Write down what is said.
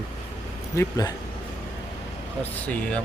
ริบเลย คัสซีครับ